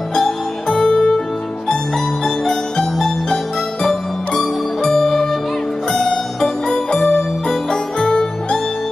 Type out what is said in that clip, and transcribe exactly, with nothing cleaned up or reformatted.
(no speech)